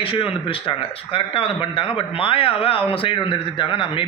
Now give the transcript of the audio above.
ஐஷுவையும் வந்து பிரிச்சிட்டாங்க. ஸோ கரெக்டாக வந்து பண்ணிட்டாங்க. பட் மாயாவை அவங்க சைடு வந்து எடுத்துட்டாங்க. நான் மேபி.